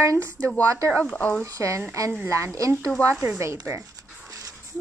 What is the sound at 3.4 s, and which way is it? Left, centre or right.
Speech, right.